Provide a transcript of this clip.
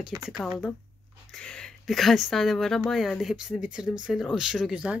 Paketi kaldı. Birkaç tane var ama yani hepsini bitirdim sayılır. Aşırı güzel.